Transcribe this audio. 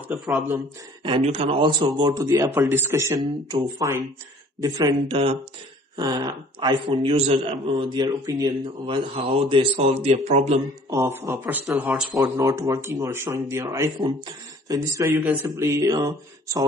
The problem, and you can also go to the Apple discussion to find different iPhone user their opinion how they solve their problem of personal hotspot not working or showing their iPhone. So in this way you can simply solve.